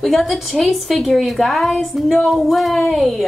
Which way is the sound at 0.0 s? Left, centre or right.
Centre.